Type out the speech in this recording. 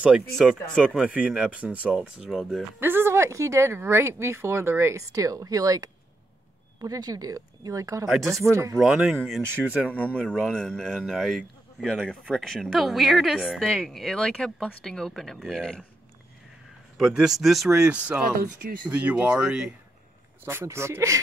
Like soak my feet in Epsom salts is what I'll do. This is what he did right before the race too. He like, what did you do? You like got a I just went running in shoes I don't normally run in, and I got like a friction. The weirdest thing. It like kept busting open and bleeding. Yeah. But this race, the Uwharrie. Stop interrupting.